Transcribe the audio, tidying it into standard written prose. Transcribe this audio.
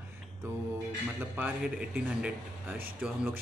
तो मतलब पर हेड 1800 जो हम लोग।